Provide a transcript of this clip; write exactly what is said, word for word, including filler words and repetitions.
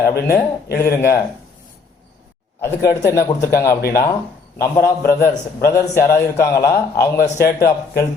அப்படின்னு எழுதிருங்க. அதுக்கு அடுத்து என்ன கொடுத்துருக்காங்க அப்படின்னா, number of brothers. Brothers யாராவது இருக்காங்களா, அவங்க state of health.